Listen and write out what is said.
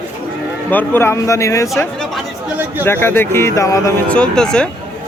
ভরপুর আমদানি হয়েছে, দেখা দেখি দামাদামি চলতেছে।